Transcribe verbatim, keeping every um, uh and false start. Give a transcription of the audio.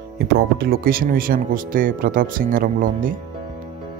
ఈ property location విషయానికి వస్తే ప్రతాప్ సింగారంలో ఉంది.